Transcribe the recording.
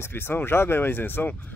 Inscrição, já ganhou a isenção?